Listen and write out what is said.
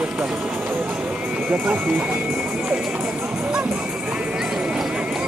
J'attends.